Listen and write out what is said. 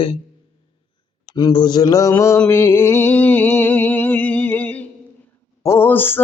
বুঝলাম আমি ও।